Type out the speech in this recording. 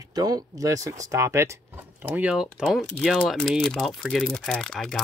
Don't listen. Stop it. Don't yell. Don't yell at me about forgetting a pack. I got.